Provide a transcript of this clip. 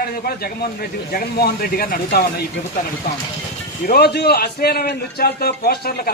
కూడా జగన్మోహన్ రెడ్డి గారిని అడుగుతా ఉన్నాం, ఈ ప్రభుత్వాన్ని అడుగుతా ఉన్నాం. ఈరోజు అశ్లీలమైన నృత్యాలతో పోస్టర్లు.